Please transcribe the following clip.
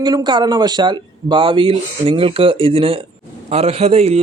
ഏതെങ്കിലും കാരണവശാൽ ഭാവിയിൽ നിങ്ങൾക്ക് ഇതിന് അർഹതയില്ല.